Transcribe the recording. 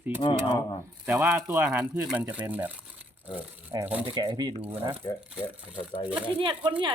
สีเขียว แต่ว่าตัวอาหารพืชมันจะเป็นแบบ เออ ผมจะแกะให้พี่ดูนะ แกะแกะให้เข้าใจ แล้วทีเนี้ยคนเนี่ย